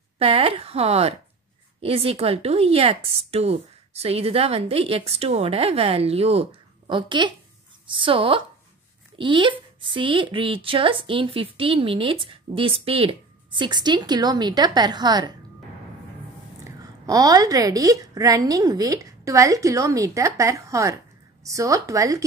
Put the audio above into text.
Per hour is equal to x2. So இதுதான் வந்து x2 ஓட value. Okay, so if she reaches in 15 minutes the speed 16 km per hour, already running with 12 km per hour. So 12.